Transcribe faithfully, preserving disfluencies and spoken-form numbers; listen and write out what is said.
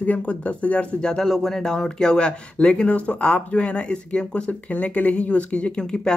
Game को दस हज़ार से ज़्यादा लोगों ने डाउनलोड किया हुआ है। लेकिन दोस्तों आप जो है ना इस गेम को सिर्फ खेलने के लिए ही यूज़ कीजिए, क्योंकि।